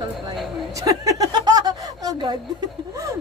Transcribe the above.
Climber. Agad.